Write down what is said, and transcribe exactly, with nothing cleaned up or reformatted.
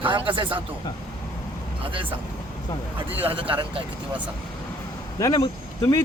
कायम कसं आहे सांगतो, आजही सांगतो. सांगा. अटी घालायचं कारण काय, किती वेळा सांगतो. नाही नाही, मग तुम्ही.